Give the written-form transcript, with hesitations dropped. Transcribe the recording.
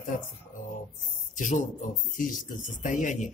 В тяжелом физическом состоянии.